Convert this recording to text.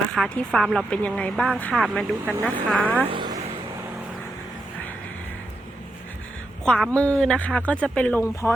นะคะ ที่ฟาร์มเราเป็นยังไงบ้างค่ะ มาดูกันนะคะ ขวามือนะคะก็จะเป็นโรงเพาะ